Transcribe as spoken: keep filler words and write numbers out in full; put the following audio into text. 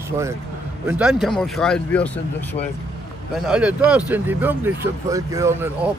Volk. Und dann kann man schreien, wir sind das Volk. Wenn alle da sind, die wirklich zum Volk gehören und